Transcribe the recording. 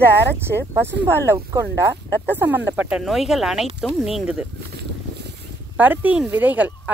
இதை அரைச்சு பசும்பாலில் உட்கொண்டா இரத்த சம்பந்தப்பட்ட நோய்கள் அனைத்தும் நீங்குது. பருத்தியின் விதைகள்.